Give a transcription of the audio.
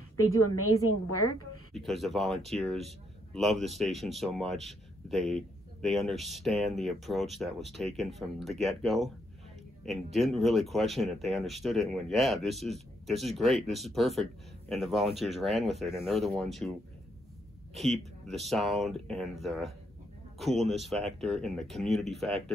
They do amazing work. Because the volunteers love the station so much, they understand the approach that was taken from the get-go and didn't really question it. They understood it and went, yeah, this is great, this is perfect. And the volunteers ran with it, and they're the ones who keep the sound and the coolness factor and the community factor.